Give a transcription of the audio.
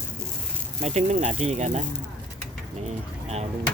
ไม่ถึง1 นาทีกันนะ นี่เอาดู